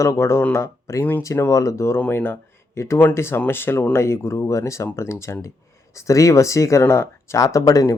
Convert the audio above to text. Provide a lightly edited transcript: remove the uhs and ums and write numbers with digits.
గొడవ ఉన్నా, ప్రేమించిన వాళ్ళు దూరమైన, ఎటువంటి సమస్యలు ఉన్న ఈ గురువు గారిని సంప్రదించండి. స్త్రీ వశీకరణ, చేతబడి.